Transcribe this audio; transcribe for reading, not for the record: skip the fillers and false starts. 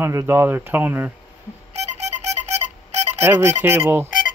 $100 toner. Every cable.